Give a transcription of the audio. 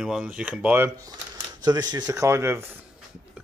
Ones, you can buy them. So this is the kind of